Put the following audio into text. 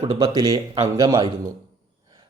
കുടുംബത്തിലെ അംഗമായിരുന്നു.